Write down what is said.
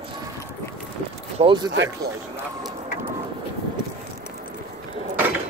Close it there. I close it.